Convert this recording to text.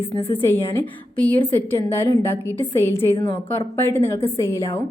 Business ചെയ്യാൻ. അപ്പോൾ ഈ ഒരു സെറ്റ് എന്തായാലും ഉണ്ടാക്കിയിട്ട് സെയിൽ ചെയ്ത് നോക്കുക, ഉറപ്പായിട്ട് നിങ്ങൾക്ക് സെയിലാവും.